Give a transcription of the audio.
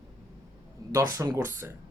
দর্শন করছে।